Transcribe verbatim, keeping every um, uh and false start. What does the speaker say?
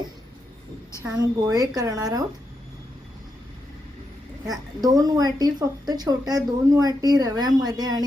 छान गोळे करणार आहोत. दोन वाटी, फक्त छोट्या दोन वाटी रव्यामध्ये आणि.